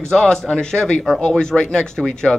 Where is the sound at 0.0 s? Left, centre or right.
Centre.